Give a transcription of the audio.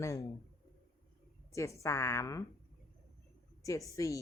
1 73 74